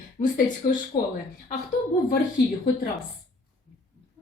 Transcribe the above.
Мистецької школи. А хто був в архіві хоч раз?